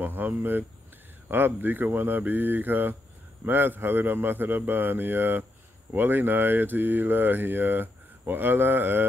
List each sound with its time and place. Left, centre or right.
0.0 s speech: right